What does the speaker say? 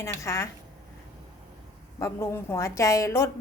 นะคะ บำรุงหัวใจลด